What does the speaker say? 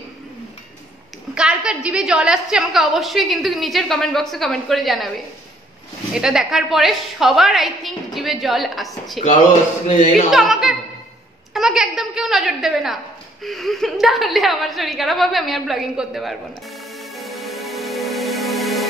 কার কার জিভে জল আসছে আমাকে অবশ্যই কিন্তু নিচের কমেন্ট বক্সে কমেন্ট করে জানাবে। এটা দেখার পরে সবার I think জিভে জল আসছে, কিন্তু আমাকে একদম কেউ নজর দেবে না, তাহলে আমার শরীর খারাপ হবে, আমি আর ব্লগিং করতে পারবো না।